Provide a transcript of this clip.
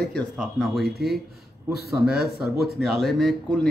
की स्थापना हुई थी, उस समय सर्वोच्च न्यायालय में कुल।